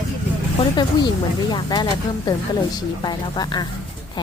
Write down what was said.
คนที่เป็นผู้หญิงเหมือนจะอยากได้อะไรเพิ่มเติมก็เลยชี้ไปแล้วก็อ่ะ